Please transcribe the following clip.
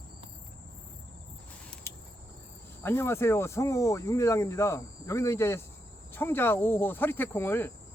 안녕하세요. 성호 육묘장입니다. 여기는 이제 청자 5호 서리태콩을